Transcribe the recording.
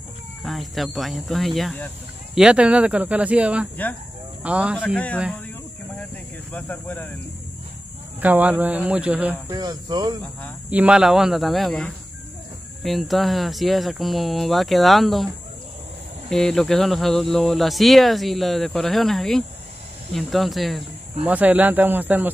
Ahí está, pa. Entonces ya. Ya terminó de colocar la silla, va. ¿Ya? Ah, sí, pues. No digo que imagínate que va a estar fuera del cabal, va, mucho sol. Pega el sol. Ajá. Y mala onda también, va. Entonces así es como va quedando lo que son las sillas y las decoraciones aquí. Y entonces más adelante vamos a estar mostrando.